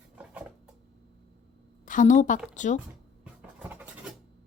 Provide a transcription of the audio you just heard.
단호박죽.